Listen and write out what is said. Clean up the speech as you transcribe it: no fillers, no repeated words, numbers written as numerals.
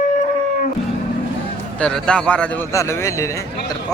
तर 10-12 दिवस झालं वेलेले तर.